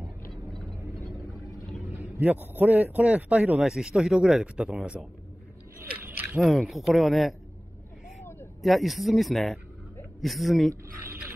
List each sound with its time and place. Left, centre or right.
0.3 s vehicle: centre
2.0 s a man's voice: right
3.5 s speech: centre
6.0 s a sound: right
6.4 s speech: centre
8.6 s speech: centre